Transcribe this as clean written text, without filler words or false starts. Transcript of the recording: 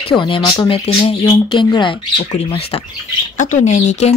今日ね、まとめてね、4件ぐらい送りました。あとね、2件。